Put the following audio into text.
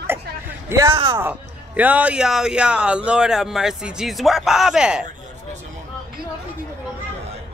Y'all, y'all, y'all, y'all. Lord have mercy, Jesus. Where Bob at?